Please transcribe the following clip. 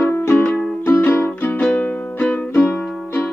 (no speech)